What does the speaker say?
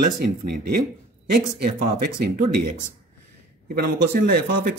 Plus infinity x f of x into dx. இப்போ நம்ம கொஸ்டினில் F of X.